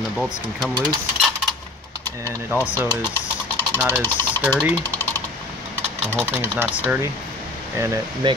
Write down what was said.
The bolts can come loose, and it also is not as sturdy. The whole thing is not sturdy, and it